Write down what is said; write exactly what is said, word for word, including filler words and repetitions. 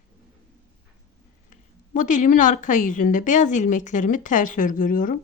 Modelimin arka yüzünde beyaz ilmeklerimi ters örgü örüyorum.